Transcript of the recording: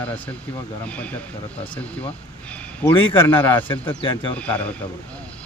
असेल किंवा ग्रामपंचायत करत असेल किंवा कोणीही करणारा असेल तर त्यांच्यावर कारवाई करू.